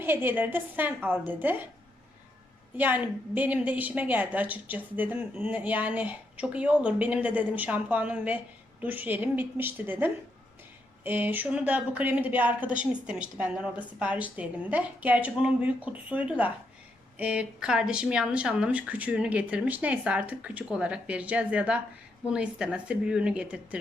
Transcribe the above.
Hediyeleri de sen al dedi. Yani benim de işime geldi açıkçası dedim. Yani çok iyi olur. Benim de dedim şampuanım ve duş jelim bitmişti dedim. Şunu da, bu kremi de bir arkadaşım istemişti benden. O da sipariş elimde. Gerçi bunun büyük kutusuydu da kardeşim yanlış anlamış, küçüğünü getirmiş. Neyse artık küçük olarak vereceğiz ya da bunu istemezse büyüğünü getirttireceğiz.